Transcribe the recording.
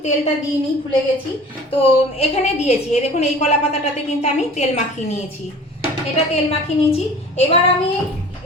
তেলটা দিইনি, ভুলে গেছি, তো এখানে দিয়েছি। এই দেখুন, এই কলা পাতাটাতে কিন্তু আমি তেল মাখিয়ে নিয়েছি, এটা তেল মাখিয়ে নিয়েছি। এবার আমি